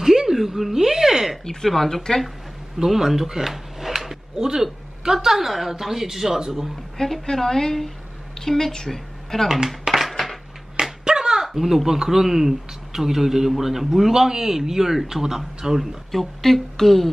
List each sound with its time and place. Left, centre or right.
0.0 s a sound: centre
1.4 s a woman's voice: centre
2.8 s speech: centre
4.4 s speech: right
7.0 s a woman's voice: centre
9.7 s a sound: centre
10.8 s a sound: right
11.4 s speech: centre
16.1 s speech: centre